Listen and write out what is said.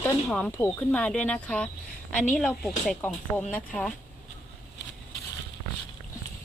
ต้นหอมผูกขึ้นมาด้วยนะคะ อันนี้เราปลูกใส่กล่องโฟมนะคะ